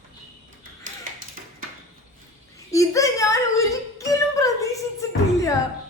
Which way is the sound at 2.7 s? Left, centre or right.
Centre.